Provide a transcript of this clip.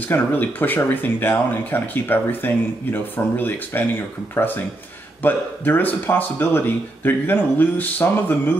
It's going to really push everything down and kind of keep everything, you know, from really expanding or compressing. But there is a possibility that you're going to lose some of the movement.